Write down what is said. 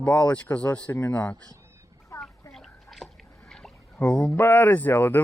Рибалочка зовсім інакше. В березі, але.